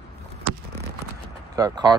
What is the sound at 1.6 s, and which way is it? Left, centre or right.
Speech, centre.